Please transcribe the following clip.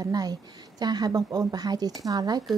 ហើយចាហើយបងប្អូនប្រហែលជាឆ្ងល់ហើយគឺ។